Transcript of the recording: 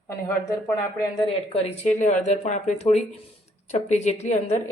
અને હળદર પણ આપણે અંદર એડ કરી છે, એટલે હળદર પણ આપણે થોડી ચપટી જેટલી અંદર.